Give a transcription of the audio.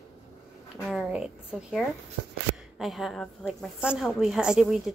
All right, so here I have, like, my son helped me. We did.